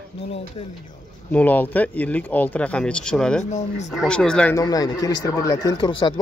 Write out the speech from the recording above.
06 56. 06 56 raqamiga chiqishaveradi. Mashina o'zlaring nomlaringda kelishtirib beriladi. Tentga ruxsat.